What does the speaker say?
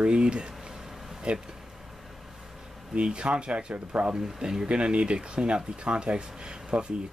If the contacts are the problem, then you're going to need to clean out the contacts, fluffy.